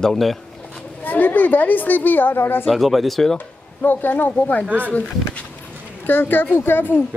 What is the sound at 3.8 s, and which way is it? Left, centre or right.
Speech, left.